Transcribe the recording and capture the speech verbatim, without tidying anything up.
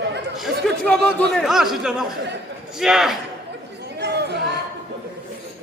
Est-ce que tu vas abandonner? Ah, j'ai de la marge. Tiens.